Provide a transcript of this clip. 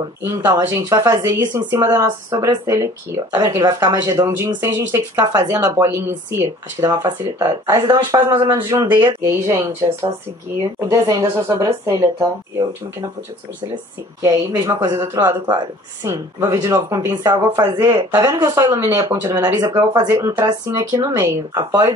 Então, a gente vai fazer isso em cima da nossa sobrancelha aqui, ó. Tá vendo que ele vai ficar mais redondinho, sem a gente ter que ficar fazendo a bolinha em si? Acho que dá uma facilitada. Aí você dá um espaço mais ou menos de um dedo. E aí, gente, é só seguir o desenho da sua sobrancelha, tá? E a última aqui na pontinha da sobrancelha, sim. E aí, mesma coisa do outro lado, claro. Sim. Vou ver de novo com o pincel, vou fazer... Tá vendo que eu só iluminei a pontinha do meu nariz? É porque eu vou fazer um tracinho aqui no meio. Apoio o